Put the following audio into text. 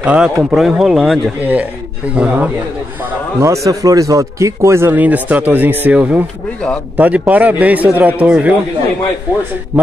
Ah, comprou em Rolândia. É, peguei em Rolândia. Nossa, seu Florisvaldo, que coisa linda esse tratorzinho seu, viu? Obrigado. Tá de parabéns seu trator, viu? Tem mais força.